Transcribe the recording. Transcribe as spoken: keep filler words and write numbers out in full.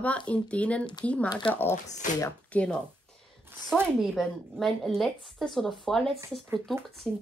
Aber in denen, die mag er auch sehr. Genau. So, ihr Lieben, mein letztes oder vorletztes Produkt sind